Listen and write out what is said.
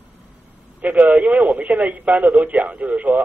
这个，因为我们现在一般的都讲，就是说。